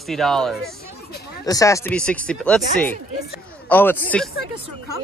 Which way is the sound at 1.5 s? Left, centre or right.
Centre.